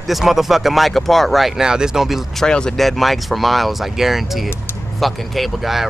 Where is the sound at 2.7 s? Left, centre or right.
Centre.